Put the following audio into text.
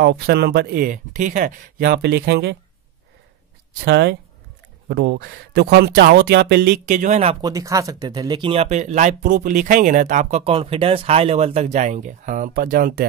Option number A, ठीक है। यहाँ पे लिखेंगे क्षय रोग। देखो हम चाहो तो यहाँ पे लिख के जो है ना आपको दिखा सकते थे, लेकिन यहाँ पे लाइव प्रूफ लिखेंगे ना तो आपका confidence high level तक जाएंगे, हाँ जानते हैं।